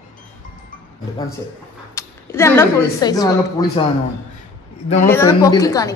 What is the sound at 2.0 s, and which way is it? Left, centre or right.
Speech, centre.